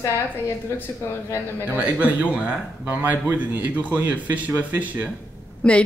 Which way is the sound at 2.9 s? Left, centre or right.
Right.